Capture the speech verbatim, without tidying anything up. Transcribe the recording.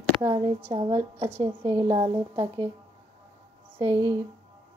सारे चावल अच्छे से हिला लें ताकि सही।